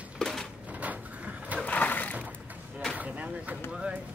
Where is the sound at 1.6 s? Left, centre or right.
Left.